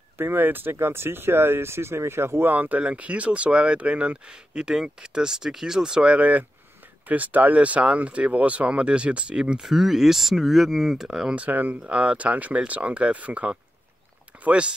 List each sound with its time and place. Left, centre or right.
0.2 s speech: right
2.5 s speech: right
2.8 s speech: right
4.2 s speech: right
6.1 s speech: right
9.6 s speech: centre
11.0 s speech: centre
11.3 s speech: right
14.3 s a sound: right